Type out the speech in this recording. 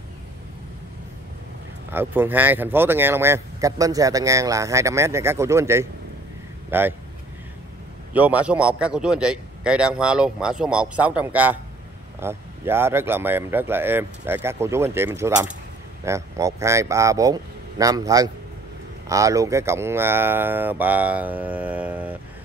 Ở phường 2 thành phố Tân An, Long An, cách bến xe Tân An là 200m nha các cô chú anh chị. Đây. Vô mã số 1 các cô chú anh chị, cây đang hoa luôn, mã số 1 600k. Giá rất là mềm, rất là êm để các cô chú anh chị mình sưu tầm. Nè, 1 2 3 4 5 thân. Luôn cái cộng bà.